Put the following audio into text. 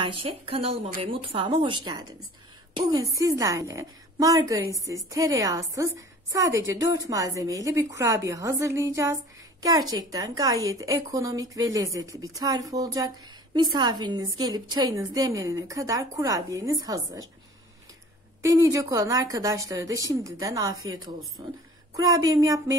Ayşe, kanalıma ve mutfağıma hoş geldiniz. Bugün sizlerle margarinsiz, tereyağsız sadece 4 malzemeyle bir kurabiye hazırlayacağız. Gerçekten gayet ekonomik ve lezzetli bir tarif olacak. Misafiriniz gelip çayınız demlenene kadar kurabiyeniz hazır. Deneyecek olan arkadaşlara da şimdiden afiyet olsun. Kurabiyemi yapmaya